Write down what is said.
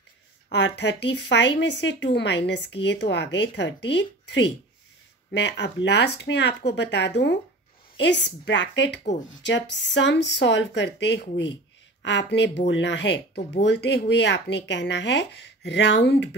और 35 में से 2 माइनस किए तो आ गए 33। मैं अब लास्ट में आपको बता दूं, इस ब्रैकेट को जब सम सॉल्व करते हुए आपने बोलना है तो बोलते हुए आपने कहना है राउंड।